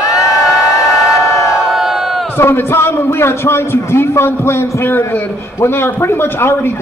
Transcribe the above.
So in a time when we are trying to defund Planned Parenthood, when they are pretty much already